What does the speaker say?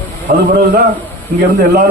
அது பிறகுதான் இங்கிருந்து எல்லாரும்.